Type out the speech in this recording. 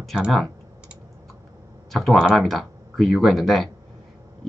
이렇게 하면 작동을 안 합니다. 그 이유가 있는데.